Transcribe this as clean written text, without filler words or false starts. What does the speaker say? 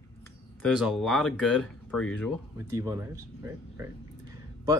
There's a lot of good, per usual, with Divo knives, right? But